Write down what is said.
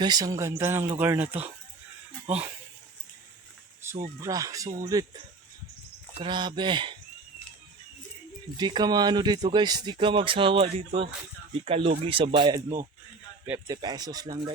Guys, ang ganda ng lugar na to. Oh. Sobra, sulit. Grabe. Hindi ka maano dito, guys, di ka magsawa dito. Di ka lugi sa bayad mo. 50 pesos lang, guys.